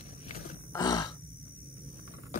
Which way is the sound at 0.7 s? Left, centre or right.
Centre.